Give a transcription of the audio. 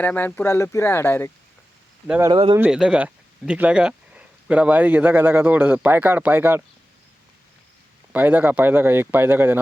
Man पुरा लपी राहा direct. दगा डबा तुमले दगा दिखला का? पुरा बारीक आहे. दगा दगा थोडंसं पाय काढ, पाय काढ, पाय दका, पाय दका, एक पाय दका.